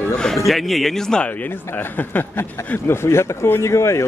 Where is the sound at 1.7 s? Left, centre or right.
Left.